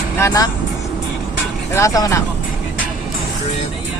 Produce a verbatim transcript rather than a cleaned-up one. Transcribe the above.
Ngana? Kailangan man na.